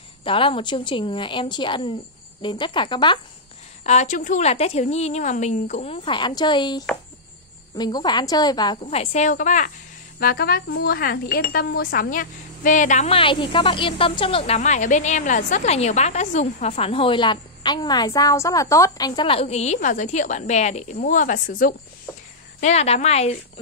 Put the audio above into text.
Đó là một chương trình em tri ân đến tất cả các bác. Trung thu là Tết thiếu nhi nhưng mà mình cũng phải ăn chơi, mình cũng phải ăn chơi và cũng phải sale các bác ạ. Và các bác mua hàng thì yên tâm mua sắm nha. Về đá mài thì các bác yên tâm, chất lượng đá mài ở bên em là rất là nhiều bác đã dùng và phản hồi là anh mài dao rất là tốt, anh rất là ưng ý và giới thiệu bạn bè để mua và sử dụng. Nên là đá mài.